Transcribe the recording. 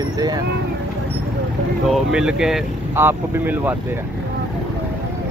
मिलते हैं तो मिल के आपको भी मिलवाते हैं।